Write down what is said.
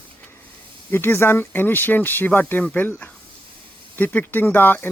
It is an ancient Shiva temple depicting the